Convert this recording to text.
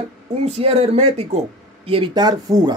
un cierre hermético y evitar fuga.